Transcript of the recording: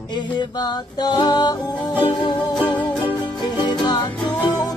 E heva tāʻu, e heva tuʻu.